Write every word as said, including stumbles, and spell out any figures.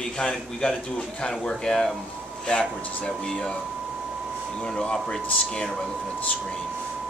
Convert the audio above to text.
We kind of we got to do what we kind of work at um, backwards is that we uh, we learn to operate the scanner by looking at the screen.